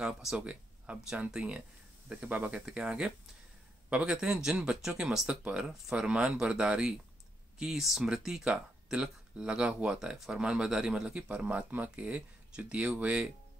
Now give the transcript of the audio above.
कहाँ फंसोगे, आप जानते ही हैं। देखिए बाबा कहते क्या आगे, बाबा कहते हैं जिन बच्चों के मस्तक पर फरमान बरदारी की स्मृति का तिलक लगा हुआ था। फरमान बरदारी मतलब कि परमात्मा के जो दिए हुए